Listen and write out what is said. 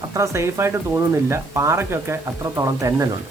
അത്ര സേഫായിട്ട് തോന്നുന്നില്ല. പാറയ്ക്കൊക്കെ അത്രത്തോളം തെന്നലുണ്ട്.